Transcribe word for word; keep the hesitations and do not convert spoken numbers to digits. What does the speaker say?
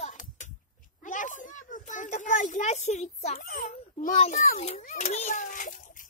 Вот такая ящерица маленькая.